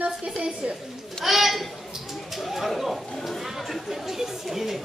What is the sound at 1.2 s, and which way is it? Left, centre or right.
Speech, centre.